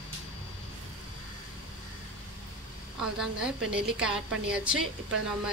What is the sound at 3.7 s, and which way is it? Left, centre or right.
A woman's voice, centre.